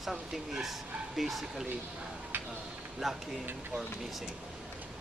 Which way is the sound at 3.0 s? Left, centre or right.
Centre.